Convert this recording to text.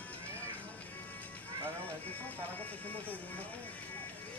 তারা কত সুন্দর।